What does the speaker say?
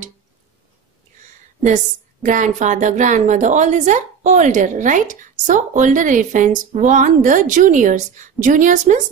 This grandfather, grandmother, all these are older, right? So older elephants warn the juniors. Juniors means